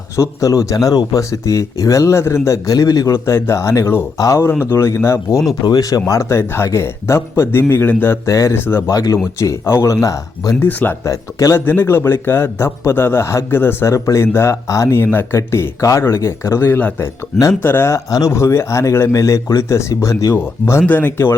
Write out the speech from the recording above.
ಸುತ್ತಲೂ ಜನರ ಉಪಸ್ಥಿತಿ ಇವೆಲ್ಲದರಿಂದ ಗಲಿಬಿಲಿಗೊಳ್ತಾ ಇದ್ದ ಆನೆಗಳು ಆವರಣದೊಳಗಿನ ಬೋನು ಪ್ರವೇಶ ಮಾಡ್ತಾ ಇದ್ದ ಹಾಗೆ ದಪ್ಪ ದಿಮ್ಮಿಗಳಿಂದ ತಯಾರಿಸಿದ ಬಾಗಿಲು ಮುಚ್ಚಿ ಅವುಗಳನ್ನ ಬಂಧಿಸಲಾಗ್ತಾ ಇತ್ತು. ಕೆಲ ದಿನಗಳ ಬಳಿಕ ದಪ್ಪದಾದ ಹಗ್ಗದ ಸರಪಳಿಯಿಂದ ಆನೆಯನ್ನ ಕಟ್ಟಿ ಕಾಡೊಳಗೆ ಕರೆದೊಯ್ಯಲಾಗ್ತಾ ಇತ್ತು. ನಂತರ ಅನುಭವಿ ಆನೆಗಳ ಮೇಲೆ ಕುಳಿತ ಸಿಬ್ಬಂದಿಯು ಬಂಧನಕ್ಕೆ.